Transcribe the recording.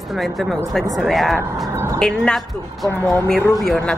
Honestamente me gusta que se vea en natu, como mi rubio.